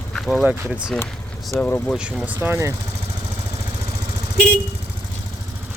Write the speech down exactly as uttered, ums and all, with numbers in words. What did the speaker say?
По електриці все в робочому стані.